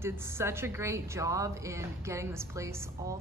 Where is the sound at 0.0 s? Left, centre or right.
Centre.